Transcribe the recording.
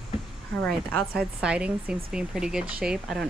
All right, the outside siding seems to be in pretty good shape. I don't